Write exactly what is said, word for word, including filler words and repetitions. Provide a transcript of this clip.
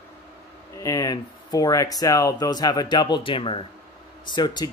and four X L, those have a double dimmer. So to